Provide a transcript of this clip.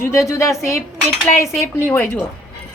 જુદા જુદા શેપ, કેટલાય શેપની હોય, જુઓ.